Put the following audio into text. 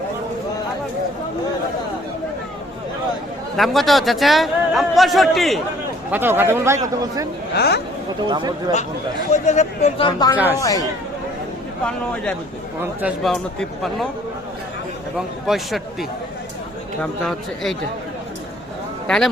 দাম কত চাচা? দাম 65। কত কাদিমুল ভাই, কত বলছেন? হ্যাঁ? কত বলছেন? 50, 52, 53 হয়ে যাবে। 50, 52, 53 এবং 65 দামটা হচ্ছে এইটা। তাহলে।